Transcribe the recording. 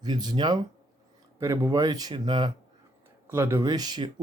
Відзняв, перебуваючи на кладовищі.